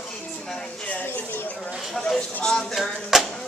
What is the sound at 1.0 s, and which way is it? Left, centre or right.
Speech, left.